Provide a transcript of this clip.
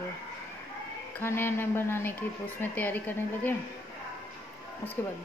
खाने वाने बनाने की उसमें तैयारी करने लगे। उसके बाद।